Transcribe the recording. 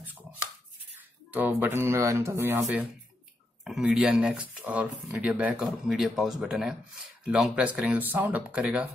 इसको। तो बटन में बारे में बता दूँ, यहाँ पे मीडिया नेक्स्ट और मीडिया बैक और media pause button है। लॉन्ग प्रेस करेंगे तो साउंड अप करेगा।